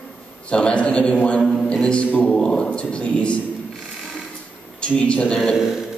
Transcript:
So I'm asking everyone in this school to please treat each other.